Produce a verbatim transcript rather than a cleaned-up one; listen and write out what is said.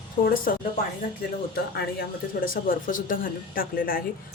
थोडंसं पाणी घातलेलं होतं आणि यामध्ये थोडासा बर्फसुद्धा घालून टाकलेला आहे.